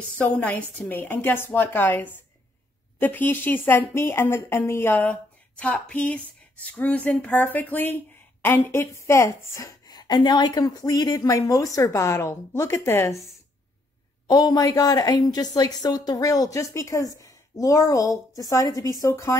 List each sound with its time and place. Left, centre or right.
0.2 s speech: centre; by 9.8 s left
9.8 s a woman's voice: left
14.2 s a woman's voice: left